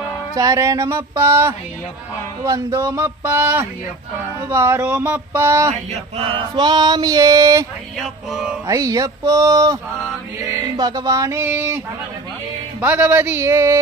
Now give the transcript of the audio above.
சரணமப்பா வந்தோமப்பா வாரோமப்பா சுவாமியே ஐயப்போ பகவானே பகவதியே.